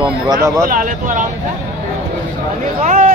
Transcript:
Moradabad.